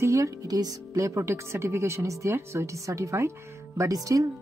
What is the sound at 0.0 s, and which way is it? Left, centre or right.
A woman's voice, right.